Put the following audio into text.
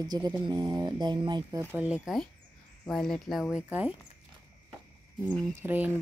එකට මේ dynamite purple එකයි, වයලට් ලව් එකයි, රේන්.